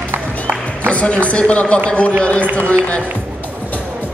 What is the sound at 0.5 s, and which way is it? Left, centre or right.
Music, right.